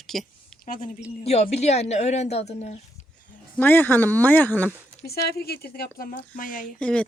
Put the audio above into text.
Ki. Adını bilmiyorum. Yo biliyor anne, öğrendi adını. Maya Hanım, Maya Hanım. Misafir getirdik ablama Maya'yı. Evet.